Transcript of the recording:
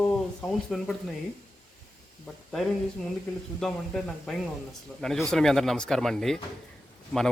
Sounds వినపడుతున్నాయి, but ధైర్యం చేసి ముందుకెళ్ళి చూద్దామంటే నాకు భయంగా ఉంది అసలు. నన్ను చూస్తున్న మీ అందరూ నమస్కారం అండి. మన